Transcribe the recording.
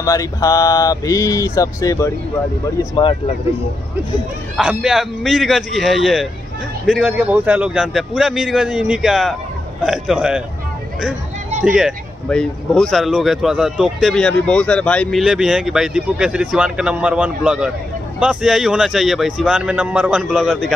हमारी भाभी सबसे बड़ी वाली, बड़ी स्मार्ट लग रही है। मीरगंज की है ये, मीरगंज के बहुत सारे लोग जानते हैं, पूरा मीरगंज इन्हीं का है तो है, ठीक है भाई। बहुत सारे लोग हैं, थोड़ा सा टोकते भी हैं, अभी बहुत सारे भाई मिले भी हैं कि भाई दीपू केसरी सिवान का नंबर 1 ब्लॉगर, बस यही होना चाहिए भाई, सिवान में नंबर 1 ब्लॉगर दिखा।